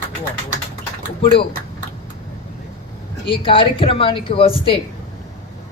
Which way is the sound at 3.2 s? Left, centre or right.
Left.